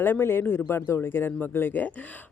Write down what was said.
ತಲೆ ಮೇಲೆ ಏನೂ ಇರಬಾರ್ದು ಅವಳಿಗೆ, ನನ್ನ ಮಗಳಿಗೆ.